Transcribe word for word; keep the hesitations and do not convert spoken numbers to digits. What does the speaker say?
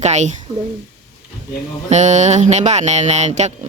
ไกล โดย เออ ในบ้านน่ะนะจัก